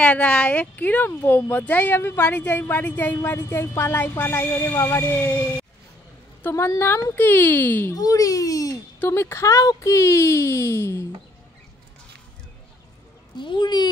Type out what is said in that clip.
এ কিরম বৌমা, যাই আমি বাড়ি যাই, বাড়ি যাই, বাড়ি যাই, পালাই পালাই, ওরে বাবা রে। তোমার নাম কি? বুড়ি। তুমি খাও কি? মুড়ি।